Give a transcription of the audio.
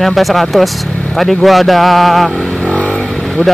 Nyampe 100. Tadi gua udah